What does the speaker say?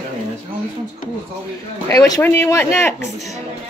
Oh, this one's cool. It's all-wheel drive. Okay, which one do you want next?